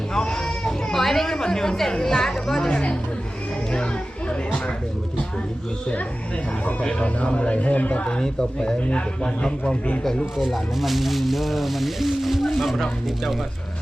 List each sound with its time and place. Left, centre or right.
0.1 s a sound: centre
2.6 s a man's voice: left
6.8 s speech: left
8.0 s a man's voice: centre
10.0 s speech: centre